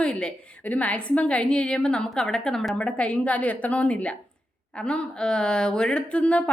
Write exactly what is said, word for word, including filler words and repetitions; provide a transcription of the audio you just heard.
ഇല്ലേ, ഒരു മാക്സിമം കഴിഞ്ഞ് കഴിയുമ്പോൾ നമുക്ക് അവിടെയൊക്കെ നമ്മുടെ നമ്മുടെ കൈയും കാലും എത്തണമെന്നില്ല. കാരണം ഒരിടത്തുനിന്ന്.